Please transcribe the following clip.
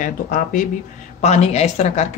तो आप ये भी पानी इस तरह करके।